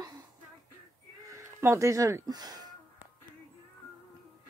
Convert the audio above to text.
Bon, désolé.